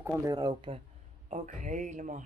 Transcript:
Balkondeur open. Ook helemaal.